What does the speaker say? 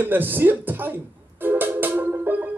Na same time.